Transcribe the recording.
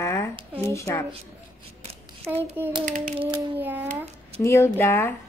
Bishop. Hi, Tita Nilda. Nilda.